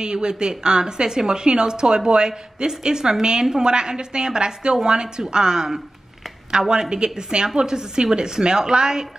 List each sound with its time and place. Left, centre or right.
0.0 s speech: right
6.7 s speech: centre